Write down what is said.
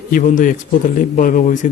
ಈ ಒಂದು ಎಕ್ಸ್ಪೋದಲ್ಲಿ ಭಾಗವಹಿಸಿದ್ದಾರೆ.